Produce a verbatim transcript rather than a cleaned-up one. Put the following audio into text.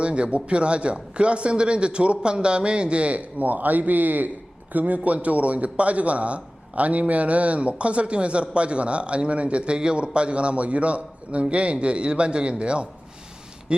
이제 목표를 하죠. 그 학생들은 이제 졸업한 다음에 이제 뭐 IB 금융권 쪽으로 이제 빠지거나 아니면은 뭐 컨설팅 회사로 빠지거나 아니면은 이제 대기업으로 빠지거나 뭐 이러는 게 이제 일반적인데요.